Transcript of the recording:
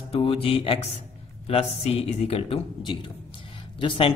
2gx plus c is equal to 0। जो।